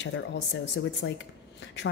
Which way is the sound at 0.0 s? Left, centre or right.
Left.